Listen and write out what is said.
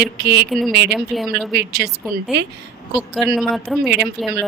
మీరు కేక్ని మీడియం ఫ్లేమ్లో బీట్ చేసుకుంటే కుక్కర్ని మాత్రం మీడియం ఫ్లేమ్లో.